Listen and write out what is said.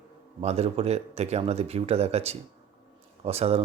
বাঁধের উপরে থেকে আপনাদের ভিউটা দেখাচ্ছি, অসাধারণ।